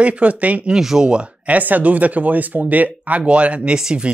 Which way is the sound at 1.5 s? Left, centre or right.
Right.